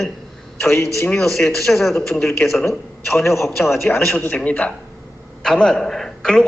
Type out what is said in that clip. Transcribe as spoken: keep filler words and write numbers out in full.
저희 지니너스의 투자자분들께서는 전혀 걱정하지 않으셔도 됩니다. 다만 글로벌